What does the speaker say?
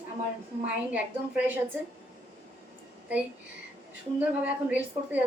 আমার মাইন্ড একদম ফ্রেশ আছে, তাই সুন্দরভাবে এখন রিলস করতে।